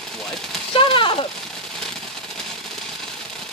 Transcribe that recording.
What? Shut up!